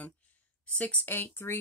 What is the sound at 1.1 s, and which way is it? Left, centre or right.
Speech, left.